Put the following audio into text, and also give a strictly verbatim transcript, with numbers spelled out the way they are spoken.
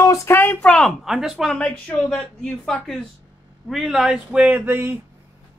Source came from. I just want to make sure that you fuckers realize where the